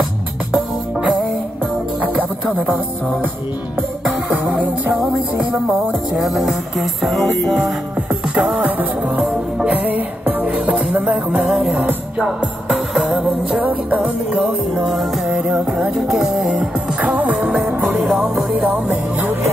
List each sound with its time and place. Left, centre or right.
2.0 s music: right
6.1 s music: centre
8.1 s music: right
9.8 s music: right
11.4 s music: centre
11.8 s music: right
12.7 s music: centre
15.2 s music: right
16.1 s music: centre
16.5 s music: right
17.9 s music: centre